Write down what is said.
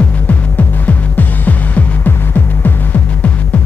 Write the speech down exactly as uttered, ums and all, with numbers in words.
(no speech)